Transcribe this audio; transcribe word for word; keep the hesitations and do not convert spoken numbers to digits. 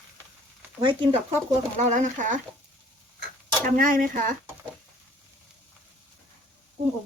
ไว้กินกับครอบครัวของเราแล้วนะคะ ทำง่ายไหมคะ กุ้งอบ